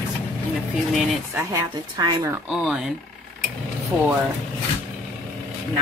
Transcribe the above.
In a few minutes. I have the timer on for